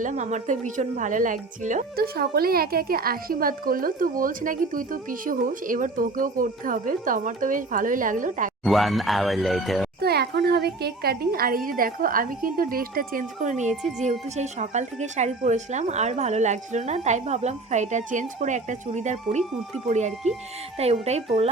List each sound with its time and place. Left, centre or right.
0.0 s speech: right
8.6 s speech: centre
10.0 s speech: right